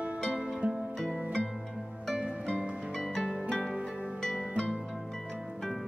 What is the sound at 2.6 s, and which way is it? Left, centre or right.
Music, centre.